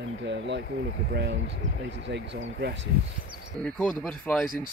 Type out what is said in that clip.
And like all of the browns, it lays its eggs on grasses. We record the butterflies in